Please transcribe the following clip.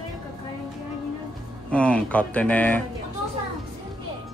うん、買ってね。お父さん。